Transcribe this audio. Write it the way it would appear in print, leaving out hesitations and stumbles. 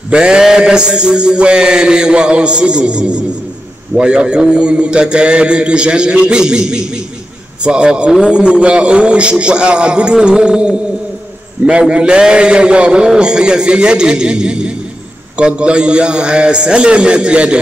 باب السلوان وأرصده، ويقول تكاد تجن به، فأقول وأوشك أعبده، مولاي وروحي في يده، قد ضيعها سلمت يده.